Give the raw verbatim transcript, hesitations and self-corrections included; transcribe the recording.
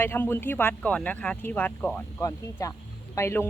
ไปทำบุญที่วัดก่อนนะคะ ที่วัดก่อนก่อนที่จะไปลง